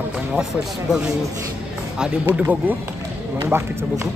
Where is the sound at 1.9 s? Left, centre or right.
Centre.